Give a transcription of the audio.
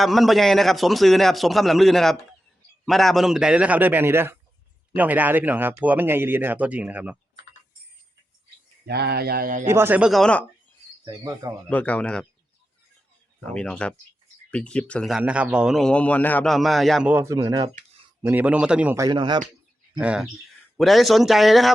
มันบ่ใหญ่นะครับ สมซื่อนะครับ สมคำล่ำลือนะครับ มาด่าบ่าวหนุ่มได้เลยนะครับเด้อ แบรนด์นี้เด้อ ยอมให้ด่าเลยพี่น้องครับ เพราะว่ามันใหญ่อีหลีนะครับ ตัวจริงนะครับเนาะ อย่า อย่า อย่า อีพ่อใส่เบอร์เก่าเนาะ ใส่เบอร์เก่า เบอร์เก่านะครับ เอาพี่น้องครับ ปิดคลิปสั้นๆ นะครับ เว้าโน้หัวม่วนนะครับเนาะ มาย่ามบ่เสมอนะครับ มื้อนี้บ่าวหนุ่มมาต้องมีหม่องไปพี่น้องครับ ผู้ใดสนใจนะครับ